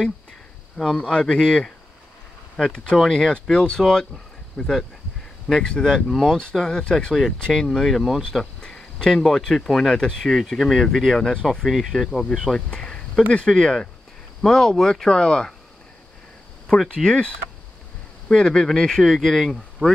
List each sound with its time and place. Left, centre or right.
0.7 s speech: centre
12.5 s cricket: centre
13.3 s speech: centre
16.9 s speech: centre
18.3 s speech: centre